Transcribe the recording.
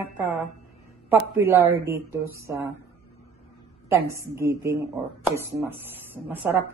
Pinaka-popular dito sa Thanksgiving or Christmas. Masarap.